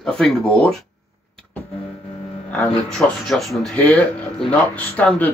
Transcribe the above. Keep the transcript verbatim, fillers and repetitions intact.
A fingerboard and a truss adjustment here at the nut, standard.